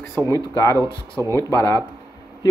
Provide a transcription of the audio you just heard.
Que são muito caros, outros que são muito baratos. E